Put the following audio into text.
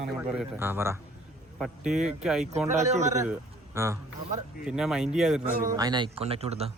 പറയട്ടെ. ആ, പറ. പട്ടിക്ക് ഐ കോണ്ടാക്ട് കൊടുക്കരുത്. പിന്നെ മൈൻഡ് ചെയ്യാതിരുന്നത്. അതിന് ഐ കോണ്ടാക്ട് കൊടുത്താ.